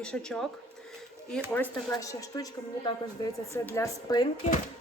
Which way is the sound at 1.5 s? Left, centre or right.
Centre.